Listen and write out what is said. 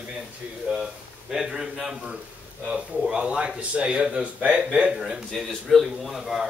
Into bedroom number 4. I like to say of those bedrooms, it is really one of our